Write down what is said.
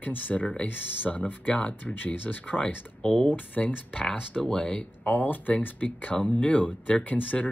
Considered a son of God through Jesus Christ. Old things passed away, all things become new. They're considered